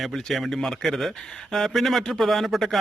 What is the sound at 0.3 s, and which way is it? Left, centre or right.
Speech, centre.